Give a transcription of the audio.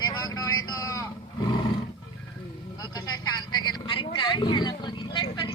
ते बघ डोळे तो. बघ कसा शांत गेला. अरे काय ह्याला बघितलंयस कधी?